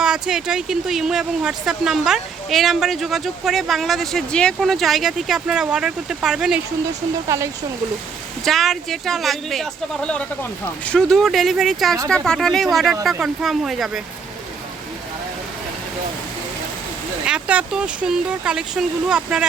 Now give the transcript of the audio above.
আছে, এটাই কিন্তু ইমো এবং হোয়াটসঅ্যাপ নাম্বার। এই নাম্বারে যোগাযোগ করে বাংলাদেশের যে কোনো জায়গা থেকে আপনারা অর্ডার করতে পারবেন এই সুন্দর সুন্দর কালেকশনগুলো, যার যেটা লাগবে। চার্জটা পাঠালে অর্ডারটা কনফার্ম। শুধু ডেলিভারি চার্জটা পাঠালেই অর্ডারটা কনফার্ম হয়ে যাবে। এত এত সুন্দর কালেকশনগুলো আপনারা।